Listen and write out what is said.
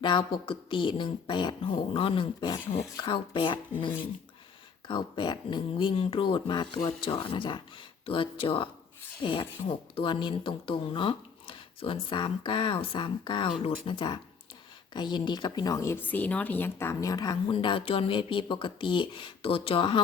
ดาวปกติ 186 เนาะ186 เข้า 81 เข้า 81 วิ่งรูดมาตัวเจาะนะจ๊ะ ตัวเจาะ 86 ตัวเน้นตรงๆ เนาะ ส่วน 39 39 หลุดนะจ๊ะ ก็ยินดีกับพี่น้อง FC เนาะที่ยังตามแนวทางหุ้นดาวโจนส์ VIP ปกติ ตัวเจาะเฮา